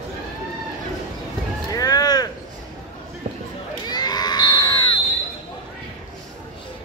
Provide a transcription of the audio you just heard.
Yeah.